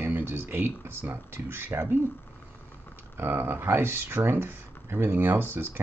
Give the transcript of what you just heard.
Damage is 8. It's not too shabby. High strength. Everything else is